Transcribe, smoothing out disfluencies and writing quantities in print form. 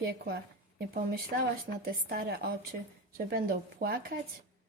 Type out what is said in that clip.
Piekła, nie pomyślałaś na te stare oczy, że będą płakać?